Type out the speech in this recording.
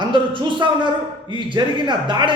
అందరూ చూస్తూ ఉన్నారు. ఈ జరిగిన దాడి.